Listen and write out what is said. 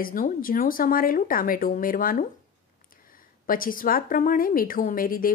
ઝીણું સમારેલું ટામેટું ઉમેરવાનું. પછી સ્વાદ પ્રમાણે મીઠું ઉમેરી દેવું.